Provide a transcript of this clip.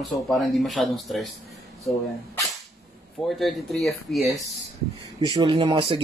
So, para hindi masyadong stress. So, yan. 433 FPS. Usually na mga sa